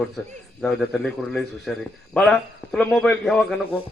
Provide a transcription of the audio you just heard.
जाऊ दे आता, लेकरू लईच हुशार आहे. बाळा, तुला मोबाईल घ्यावा का नको?